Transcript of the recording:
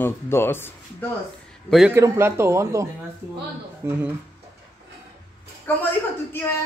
Dos. Dos. Pues yo quiero un plato hondo. Hondo. ¿Cómo dijo tu tío?